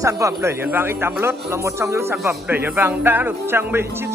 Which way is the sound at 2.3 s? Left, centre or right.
Right.